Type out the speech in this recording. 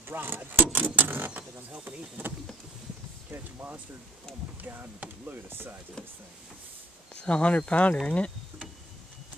Rod, because I'm helping Ethan catch a monster. Oh my God, look at the size of this thing. It's a 100 pounder, isn't it?